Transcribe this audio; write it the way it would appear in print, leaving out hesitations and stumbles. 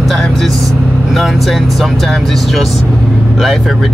Sometimes it's nonsense, sometimes it's just life every